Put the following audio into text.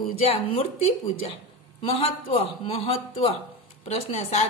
પૂજા, મૂર્તિ પૂજા. મહત્વ, મહત્વ. પ્રશ્ન 7.